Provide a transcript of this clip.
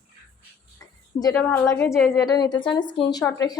যেটা ভালো লাগে, যে যেটা নিতে চান স্ক্রিনশট রেখে।